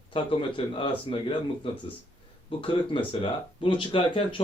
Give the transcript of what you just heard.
Takometrenin arasına giren mıknatıs. Bu kırık mesela. Bunu çıkarken çok